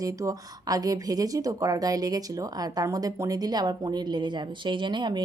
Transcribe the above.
যেহেতু আগে ভেজেছি তো কড়ার গায়ে লেগেছিলো, আর তার মধ্যে পনির দিলে আবার পনির লেগে যাবে, সেই জন্যেই আমি।